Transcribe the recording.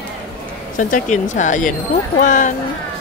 ฉันจะกินชาเย็นทุกวัน